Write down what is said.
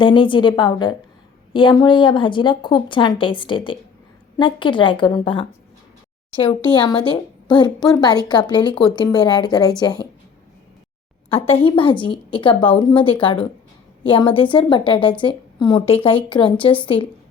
धने जिरे पावडर, यामुळे या भाजीला खूप छान टेस्ट येते. नक्की ट्राय करून पहा. शेवटी यामध्ये भरपूर बारीक कापलेली कोथिंबीर ॲड करायची आहे. आता ही भाजी एका बाउलमध्ये काढून यामध्ये जर बटाट्याचे मोठे काही क्रंच असतील.